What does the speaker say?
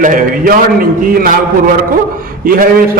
Highway. Vijayawada నుంచి నాగపూర్ వరకు ఈ హైవే.